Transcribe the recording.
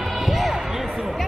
Eso.